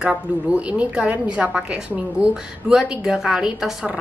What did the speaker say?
Scrub dulu. Ini kalian bisa pakai seminggu 2-3 kali terserah.